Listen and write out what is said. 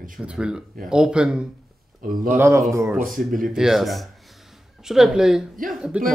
It will open a lot of doors. Possibilities. Yes. Yeah. Should I play? Yeah, a bit more?